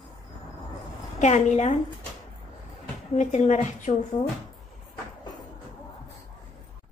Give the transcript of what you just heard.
كاملا مثل ما رح تشوفوا.